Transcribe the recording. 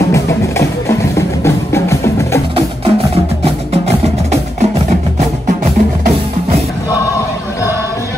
(no speech)